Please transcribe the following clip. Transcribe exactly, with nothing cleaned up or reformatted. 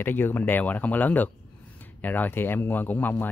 Trái dưa của mình đều mà nó không có lớn được. Dạ rồi thì em cũng mong.